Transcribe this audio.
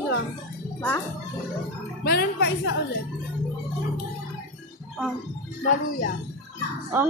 Ba? Meron pa isa ulit. Oh. Maruya. Oh.